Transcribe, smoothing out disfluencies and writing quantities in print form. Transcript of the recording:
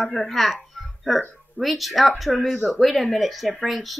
Her hat. Reached out to remove it. "Wait a minute," said Frank.